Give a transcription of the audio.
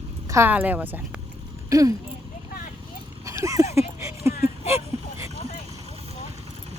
ค่าแล้วว่าซั่น